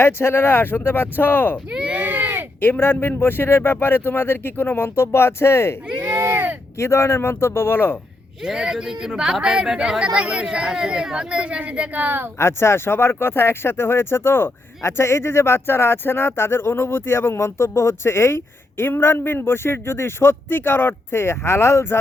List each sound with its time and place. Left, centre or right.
0.0 s speech: left
1.7 s speech: centre
2.0 s a sound: right
2.6 s speech: left
6.0 s a sound: right
6.7 s speech: left
8.4 s speech: centre; by 12.3 s right
12.4 s speech: left